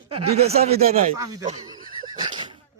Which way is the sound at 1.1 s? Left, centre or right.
Centre.